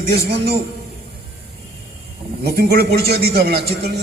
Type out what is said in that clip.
দেশবন্ধু নতুন করে পরিচয় দিতে হবে না। চিত্তরঞ্জন।